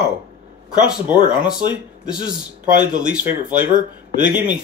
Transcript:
Across the board, honestly, this is probably the least favorite flavor, but they gave me